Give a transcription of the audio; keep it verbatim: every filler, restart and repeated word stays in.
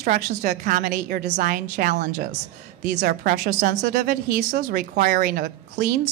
Instructions to accommodate your design challenges. These are pressure-sensitive adhesives requiring a clean